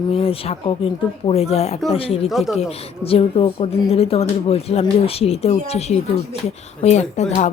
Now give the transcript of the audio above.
সাঁকো কিন্তু পড়ে যায় একটা সিঁড়ি থেকে। যেহেতু ও কদিন ধরেই তোমাদের বলছিলাম যে ও সিঁড়িতে উঠছে, সিঁড়িতে উঠছে, ওই একটা ধাপ।